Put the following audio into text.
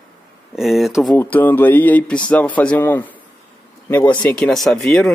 Tô voltando aí precisava fazer um negocinho aqui na Saveiro,